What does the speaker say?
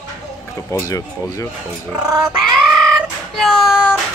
Кто ползет, ползет, ползет.